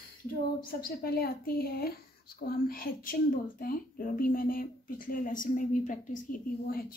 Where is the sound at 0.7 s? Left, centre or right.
Left.